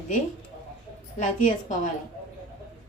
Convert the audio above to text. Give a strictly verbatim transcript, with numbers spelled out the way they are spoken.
ఇది ఇలా తీసుకోవాలి.